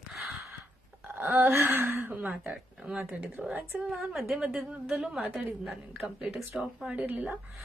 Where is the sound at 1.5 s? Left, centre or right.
Right.